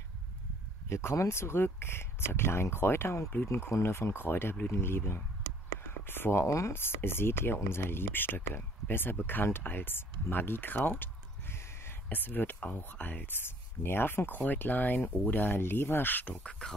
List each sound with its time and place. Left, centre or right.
0.8 s speech: left
6.4 s speech: left
6.7 s speech: left
10.9 s a sound: left
12.1 s speech: left
13.3 s speech: left
15.6 s speech: left
16.4 s speech: centre